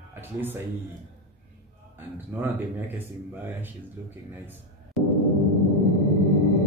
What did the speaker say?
At least sahii, and naona dem yake si mbaya, she's looking nice.